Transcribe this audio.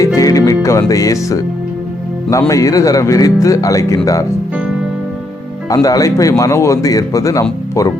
தேடி மீட்க வந்த இயேசு நம்மை இருகரம் விரித்து அழைக்கின்றார். அந்த அழைப்பை மனவு வந்து ஏற்பது நம் பொறுப்பு.